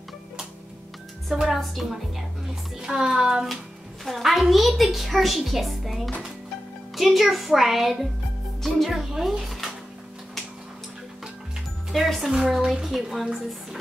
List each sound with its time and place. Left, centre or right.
1.3 s a woman's voice: centre
2.8 s speech: centre
4.0 s a child's voice: centre
11.9 s a child's voice: centre